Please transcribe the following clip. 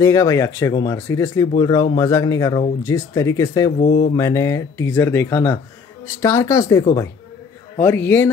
देगा भाई अक्षय कुमार, सीरियसली बोल रहा हूँ, मजाक नहीं कर रहा हूँ। जिस तरीके से वो मैंने टीजर देखा ना, स्टार कास्ट देखो भाई, और ये ना।